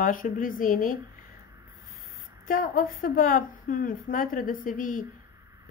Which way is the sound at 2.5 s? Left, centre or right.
Left.